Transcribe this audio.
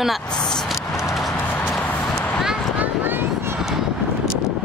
Donuts.